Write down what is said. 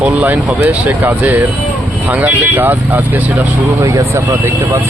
4 line হবে, সে কাজের ভাঙার যে কাজ আজকে সেটা শুরু হয়ে গেছে, আপনারা দেখতে পাচ্ছেন।